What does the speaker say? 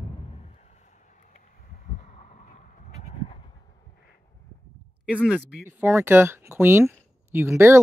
Isn't this beautiful? Formica queen. You can barely.